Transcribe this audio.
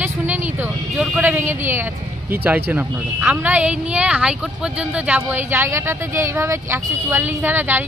শুনেনি তো, জোর করে ভেঙে দিয়ে গেছে। কি চাইছেন আপনারা? আমরা এই নিয়ে হাইকোর্ট পর্যন্ত যাব। এই জায়গাটাতে যে এইভাবে 144 ধারা জারি।